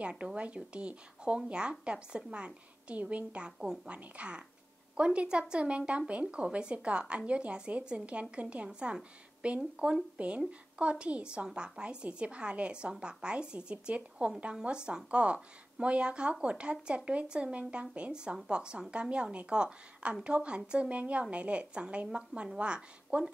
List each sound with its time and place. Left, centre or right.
0.0 s speech: right
8.6 s speech: centre